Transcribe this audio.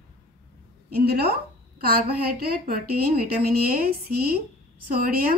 ఇందులో carbohydrate, protein, vitamin A, C, sodium.